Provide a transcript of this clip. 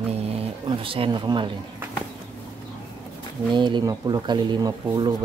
Ini menurut saya normal ini. Ini 50 kali 50.